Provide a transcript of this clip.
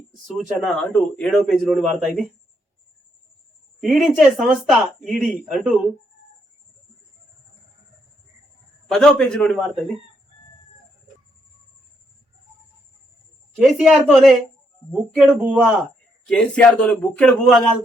సూచన అంటూ 7వ పేజీలోని వార్త ఇది. పీడించే సంస్థ ఈడీ అంటూ 10వ పేజీలోని వార్త ఇది. కేసీఆర్ తోనే బుక్కెడు బువ్వా, కేసీఆర్ తోనే బుక్కెడు బువ్వా కాదు.